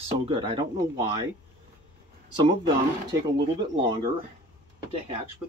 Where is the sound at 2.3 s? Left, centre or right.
Centre.